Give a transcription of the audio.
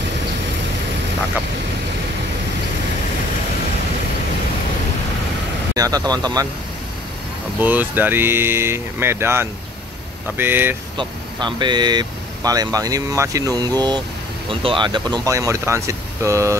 Cakep. Ternyata teman-teman, bus dari Medan, tapi stop sampai Palembang ini masih nunggu untuk ada penumpang yang mau ditransit ke